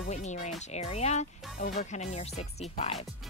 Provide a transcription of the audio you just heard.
Whitney Ranch area over kind of near 65.